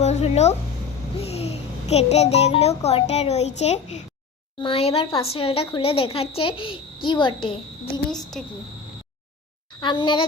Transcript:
বসলো, কেটে দেখলো কটা রয়েছে। মা এবার পার্সেলটা খুলে দেখাচ্ছে কি বটে জিনিসটা কি। আপনারা।